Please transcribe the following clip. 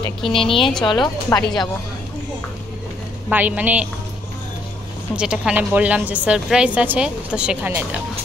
এটা কিনে নিয়ে চলো বাড়ি যাব। বাড়ি মানে যেটাখানে বললাম যে সারপ্রাইজ আছে, তো সেখানে যাব।